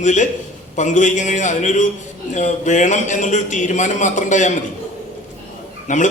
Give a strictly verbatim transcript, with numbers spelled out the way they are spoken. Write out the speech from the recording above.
ഇതിൽ പങ്കുവയ്ക്കാൻ കഴിയുന്ന അതിനൊരു ഏഹ്, വേണം എന്നുള്ളൊരു തീരുമാനം മാത്രം ഉണ്ടായാൽ മതി. നമ്മൾ.